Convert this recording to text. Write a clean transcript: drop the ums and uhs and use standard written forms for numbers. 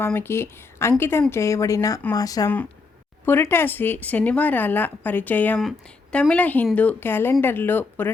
స్వామికి అంకితం చేయబడిన మాసం. పురటాసి శనివారాల పరిచయం. తమిళ హిందూ క్యాలెండర్లో.